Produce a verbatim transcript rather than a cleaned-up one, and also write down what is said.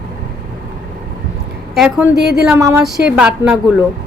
এখন দিয়ে দিলাম আমার সেই বাটনাগুলো।